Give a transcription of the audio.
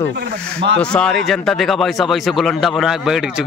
तो सारी जनता देखा भाई साहब ऐसे गोलंडा बना के बैठ चुकी।